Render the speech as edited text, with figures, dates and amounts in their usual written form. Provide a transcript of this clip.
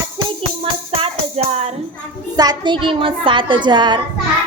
7ની કિંમત 7000. 7ની કિંમત 7000.